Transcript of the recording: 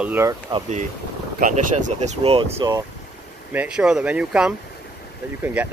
Alert of the conditions of this road, so make sure that when you come, that you can get